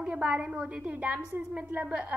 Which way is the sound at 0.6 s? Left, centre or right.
Right.